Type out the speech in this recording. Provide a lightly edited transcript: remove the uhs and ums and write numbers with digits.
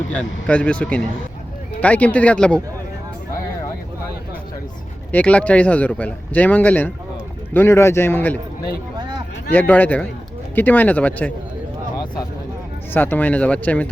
कसबे सुकेणे. काय किमतीत घातला भाऊ? 1,40,000 रुपयाला. जयमंगल आहे ना? दोन्ही डोळ्यात जयमंगल आहे? एक डोळ्यात आहे का? किती महिन्याचा बच्चा आहे? 7 महिन्याचा बच्चा आहे मित्र.